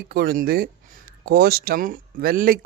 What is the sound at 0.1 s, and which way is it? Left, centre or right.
Speech, right.